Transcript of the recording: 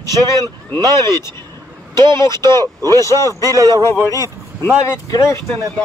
Що він навіть тому, хто лежав біля його воріт, навіть крихти не дав.